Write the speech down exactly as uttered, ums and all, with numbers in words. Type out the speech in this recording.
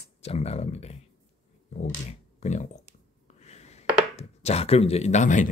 쫙 나갑니다. 옥이 그냥 옥. 자, 그럼 이제 남아있는.